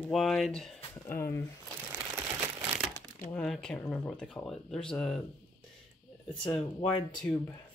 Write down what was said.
Wide, well, I can't remember what they call it. It's a wide tube.